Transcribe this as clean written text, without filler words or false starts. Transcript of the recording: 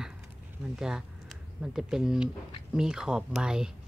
มันจะเป็นมีขอบใบ